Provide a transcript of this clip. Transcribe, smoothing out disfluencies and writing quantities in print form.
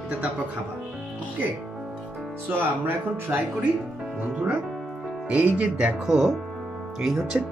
এটা তারপর খাবা। ওকে, সো আমরা এখন ট্রাই করি বন্ধুরা। এই যে দেখো, এই হচ্ছে।